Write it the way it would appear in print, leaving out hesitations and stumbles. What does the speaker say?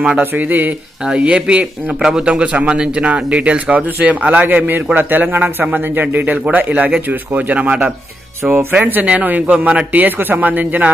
So ఇది AP ప్రభుత్వంకు సంబంధించిన details కావచ్చు. సేమ్ అలాగే మీరు కూడా తెలంగాణకు సంబంధించిన డీటెయిల్ కూడా ఇలాగే చూసుకోవచ్చు అనమాట. సో ఫ్రెండ్స్, నేను ఇంకో మన టీఎస్కు సంబంధించిన